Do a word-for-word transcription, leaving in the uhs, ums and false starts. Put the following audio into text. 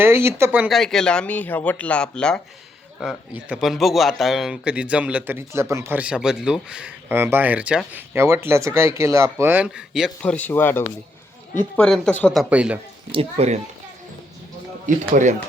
इथं पण काय केलं आम्ही, ह्या वटला आपला अ, इथं पण बघू आता कधी जमलं तर इथल्या पण फरशा बदलू अ, बाहेरच्या. या वटल्याचं काय केलं आपण, एक फरशी वाढवली. इथपर्यंतच होता पहिलं, इथपर्यंत इथपर्यंत.